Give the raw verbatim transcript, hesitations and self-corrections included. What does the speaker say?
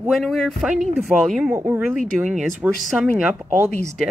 When we're finding the volume, what we're really doing is we're summing up all these disks.